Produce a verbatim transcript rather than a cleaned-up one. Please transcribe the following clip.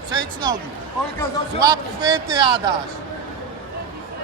Przejdź nogi. Złap chwyty, Adaś.